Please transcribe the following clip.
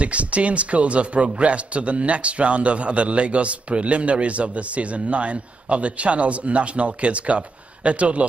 16 schools have progressed to the next round of the Lagos preliminaries of the Season 9 of the Channels National Kids Cup. A total of